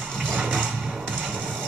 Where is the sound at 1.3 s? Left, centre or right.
Centre.